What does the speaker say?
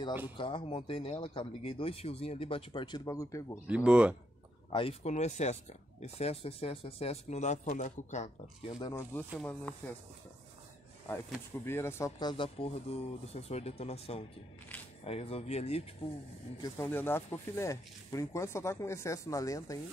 Lá do carro, montei nela, cara, liguei dois fiozinhos ali, bati partido, o bagulho pegou. De boa. Aí ficou no excesso, cara. Excesso, excesso, excesso, que não dava pra andar com o carro, cara. Fiquei andando umas 2 semanas no excesso com o carro. Aí fui descobrir, era só por causa da porra do sensor de detonação aqui. Aí resolvi ali, tipo, em questão de andar, ficou filé. Por enquanto só tá com excesso na lenta ainda.